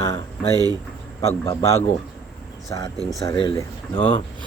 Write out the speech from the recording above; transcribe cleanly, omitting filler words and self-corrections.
May pagbabago sa ating sarili, no?